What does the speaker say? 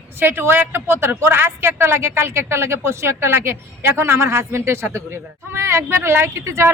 সেটা ও একটা প্রতারক, ওর আজকে একটা লাগে, কালকে একটা লাগে, পরশু একটা লাগে। এখন আমার হাজবেন্ডের সাথে ঘুরে বেড়ায়। সময় একবার লাইকিতে যাওয়ার।